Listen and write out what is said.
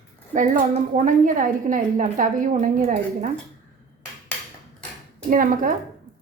വെള്ളമൊന്നും ഉണങ്ങിയതായിരിക്കണം, എല്ലാം തവിയും ഉണങ്ങിയതായിരിക്കണം. ഇനി നമുക്ക്